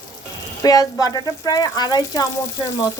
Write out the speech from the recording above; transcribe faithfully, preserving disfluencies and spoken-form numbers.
পেঁয়াজ বাটাটা প্রায় আড়াই চামচের মতো।